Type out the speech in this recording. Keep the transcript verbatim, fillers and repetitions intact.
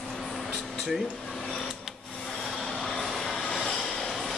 Two.